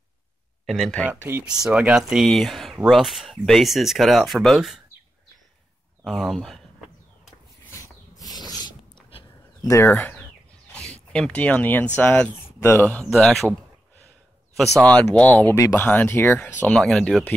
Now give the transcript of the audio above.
And then paint. All right, peeps, so I got the rough bases cut out for both. They're empty on the inside. The actual facade wall will be behind here, so I'm not going to do a